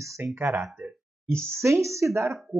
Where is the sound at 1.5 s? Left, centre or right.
Right.